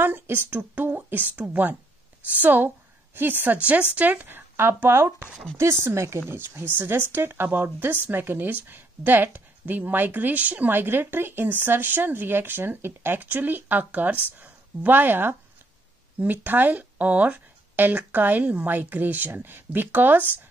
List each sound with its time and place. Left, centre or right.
0.0 s speech: right